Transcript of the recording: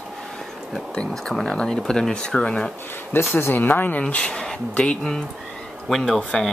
That thing's coming out. I need to put a new screw in that. This is a 9-inch Dayton window fan.